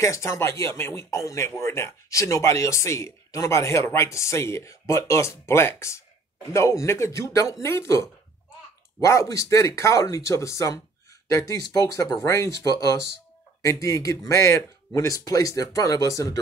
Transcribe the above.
Cats talking about, yeah, man, we own that word now. Should nobody else say it. Don't nobody have the right to say it but us blacks. No, nigga, you don't neither. Why are we steady calling each other something that these folks have arranged for us and then get mad when it's placed in front of us in a